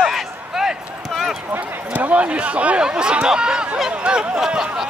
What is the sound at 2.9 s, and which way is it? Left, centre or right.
Speech, centre.